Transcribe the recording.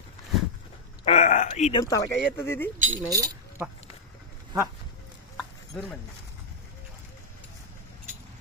ఇదేం తలకాయ ఎత్తది ఇది? దూరం.